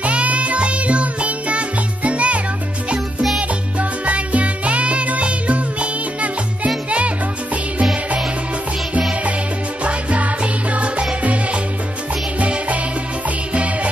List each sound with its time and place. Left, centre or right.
0.0 s music: right
4.0 s music: right
9.8 s music: right